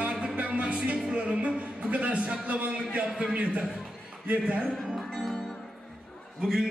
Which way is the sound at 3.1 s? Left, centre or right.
Centre.